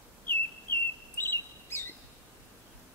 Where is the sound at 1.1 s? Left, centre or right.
Left.